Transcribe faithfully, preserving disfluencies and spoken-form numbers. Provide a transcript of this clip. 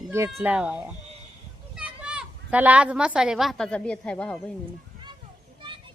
Gate लावावा. चला, आज मसाले भाताचा बेत आहे भावा बहिणीनं.